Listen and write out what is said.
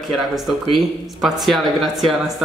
Che era questo qui, spaziale grazie a.